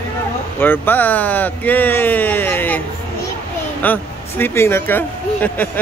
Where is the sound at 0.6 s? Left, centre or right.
Centre.